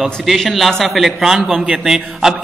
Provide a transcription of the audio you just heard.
Oxidation loss of electron को हम कहते हैं। अब।